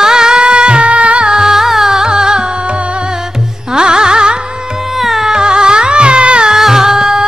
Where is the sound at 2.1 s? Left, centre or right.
Right.